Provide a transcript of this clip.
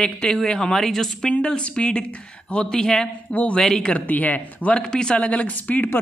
देखते हुए हमारी जो स्पिंडल स्पीड होती है वो वेरी करती है। वर्क पीस अलग अलग स्पीड पर।